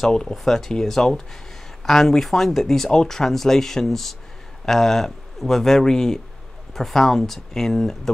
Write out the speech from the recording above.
Old or 30 years old. And we find that these old translations were very profound in the